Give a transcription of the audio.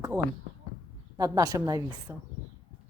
Он, над нашим навісом.